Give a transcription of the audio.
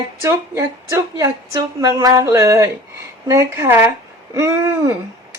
จุ๊บอยากจุ๊บอยากจุ๊บมากๆเลยนะคะ